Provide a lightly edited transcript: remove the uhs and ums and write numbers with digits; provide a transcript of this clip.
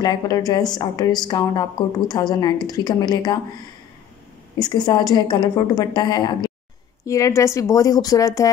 Black वाला dress after discount आपको 2093 का मिलेगा। इसके साथ जो है कलरफुल दुपट्टा है। अगले ये रेड ड्रेस भी बहुत ही खूबसूरत है।